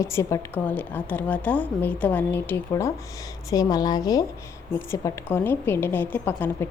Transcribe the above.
Mixie పట్టుకోవాలి. ఆ తర్వాత మిగతావన్నిటి కూడా సేమ్ అలాగే మిక్సీ పట్టుకొని పిండిని అయితే పక్కన.